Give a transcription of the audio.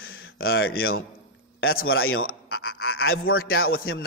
All right, you know, that's what I've worked out with him.